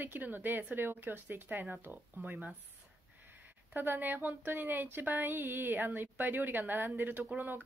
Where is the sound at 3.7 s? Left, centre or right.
Right.